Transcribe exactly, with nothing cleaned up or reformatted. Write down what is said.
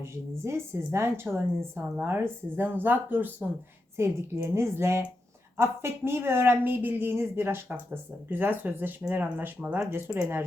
Enerjinizi sizden çalan insanlar sizden uzak dursun. Sevdiklerinizle affetmeyi ve öğrenmeyi bildiğiniz bir aşk haftası. Güzel sözleşmeler, anlaşmalar, cesur enerji.